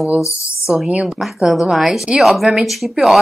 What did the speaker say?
Vou sorrindo, marcando mais. E obviamente que piora.